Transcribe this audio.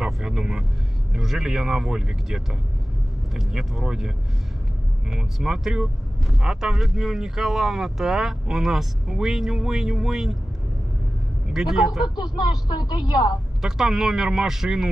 Я думаю, неужели я на Вольве где-то? Да нет, вроде. Вот, смотрю, а там Людмила Николаевна-то, а, у нас вынь, вынь, вынь. Где-то. Так откуда ты знаешь, что это я? Так там номер машины.